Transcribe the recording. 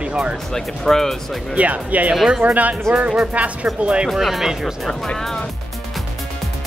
Hard. It's like the pros, like Yeah. We're past AAA. We're in the majors now. Wow.